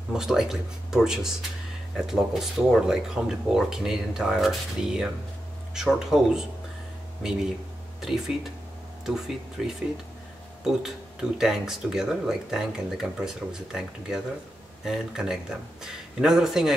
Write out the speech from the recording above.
Most likely purchase at local store like Home Depot or Canadian Tire the short hose, maybe 3 feet, 2 feet, 3 feet. Put two tanks together, like tank and the compressor with the tank together, and connect them. Another thing I